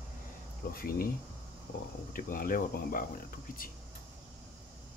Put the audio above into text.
Lè w fini, ou te pran anlè, w ap pran anba kounye a, tou piti.